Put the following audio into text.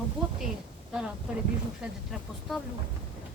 Роботи. Зараз перебіжу ще де треба поставлю.